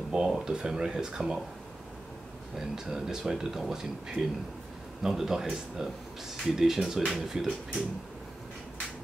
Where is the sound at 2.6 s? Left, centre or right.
Centre.